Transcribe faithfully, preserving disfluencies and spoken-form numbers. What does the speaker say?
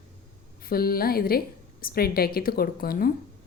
ಫುಲ್ಲ ಇದ್ರೆ ಸ್ಪ್ರೆಡ್ ಹಾಕಿದ್ದು ಕೊಡ್ಕೊನು.